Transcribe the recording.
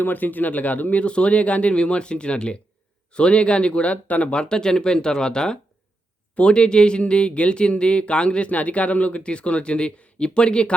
విమర్శించినట్లు కాదు, మీరు సోనియా గాంధీని విమర్శించినట్లే. సోనియా గాంధీ కూడా తన భర్త చనిపోయిన తర్వాత పోటీ చేసింది, గెలిచింది, కాంగ్రెస్ని అధికారంలోకి తీసుకొని వచ్చింది. ఇప్పటికీ.